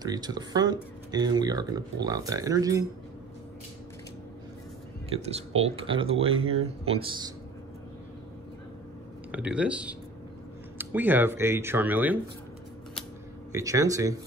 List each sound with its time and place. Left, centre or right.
0.0 s speech: centre
5.6 s speech: centre
9.3 s speech: centre
13.5 s speech: centre